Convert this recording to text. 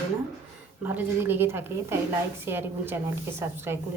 না। ভালো যদি লেগে থাকে তাই লাইক, শেয়ার এবং চ্যানেলটিকে সাবস্ক্রাইব করে।